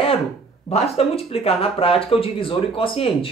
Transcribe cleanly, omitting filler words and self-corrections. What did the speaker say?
Basta multiplicar na prática o divisor e o quociente.